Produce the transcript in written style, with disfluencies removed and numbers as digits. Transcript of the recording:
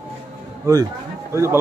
Oi, oi.